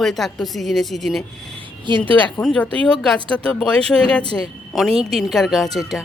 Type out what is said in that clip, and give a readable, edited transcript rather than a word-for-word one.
হয়ে থাকতো সিজনে সিজনে। কিন্তু এখন যতই হোক গাছটা তো বয়স হয়ে গেছে, অনেক দিনকার গাছ এটা।